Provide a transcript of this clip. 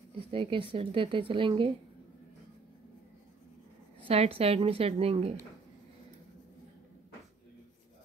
इस तरीके से सेट देते चलेंगे, साइड साइड में सेट देंगे।